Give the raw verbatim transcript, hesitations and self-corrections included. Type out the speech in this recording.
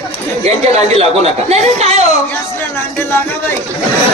यांच्या नांदी लागू नका. नाही तर काय हो? लांडे लागा बाई.